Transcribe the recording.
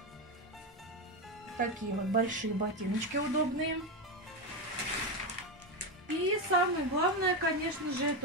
Такие вот большие ботиночки удобные. И самое главное, конечно же, это